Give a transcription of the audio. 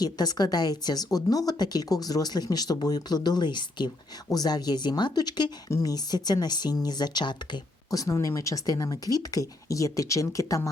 Та складається з одного та кількох зрослих між собою плодолистків. У зав'язі маточки містяться насінні зачатки. Основними частинами квітки є тичинки та